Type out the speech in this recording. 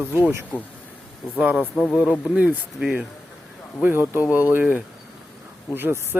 Зв'язочку. Зараз на виробництві виготовили уже все.